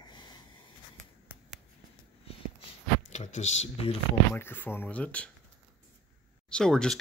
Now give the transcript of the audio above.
Got this beautiful microphone with it. So we're just